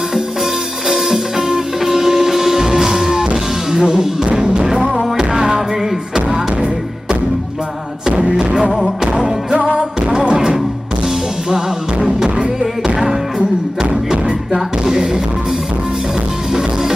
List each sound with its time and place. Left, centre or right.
0.8 s music: centre
8.3 s music: right
9.8 s music: right
14.1 s music: right